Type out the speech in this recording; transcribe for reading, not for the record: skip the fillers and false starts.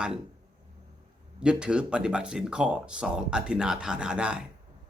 ร ยึดถือปฏิบัติศีลข้อ2อทินนาทานาได้